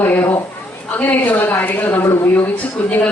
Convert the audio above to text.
Aero അങ്ങനെയൊക്കെയുള്ള കാര്യങ്ങൾ നമ്മൾ ഉപയോഗിച്ച് കുഞ്ഞുങ്ങൾ.